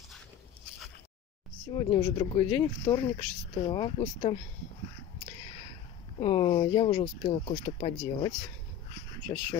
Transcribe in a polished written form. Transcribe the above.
Сегодня уже другой день, вторник, 6 августа. Я уже успела кое-что поделать. Сейчас еще.